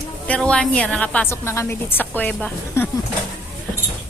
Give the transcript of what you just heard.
Pero 1 year, nakapasok na kami dito sa kuweba.